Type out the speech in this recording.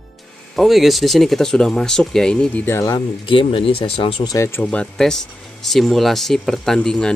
Oke guys, di sini kita sudah masuk ya ini di dalam game, dan ini saya langsung coba tes simulasi pertandingan.